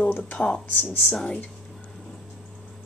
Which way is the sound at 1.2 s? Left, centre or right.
Left.